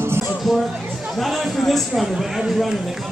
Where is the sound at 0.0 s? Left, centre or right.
Right.